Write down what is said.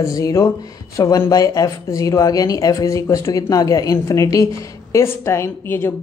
0। So 1 by f 0 आ गया, यानी F is equal to कितना आ गया, इन्फिनिटी। इस टाइम ये जो